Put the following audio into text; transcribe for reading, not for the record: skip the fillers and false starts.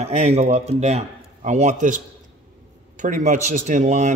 Angle up and down. I want this pretty much just in line.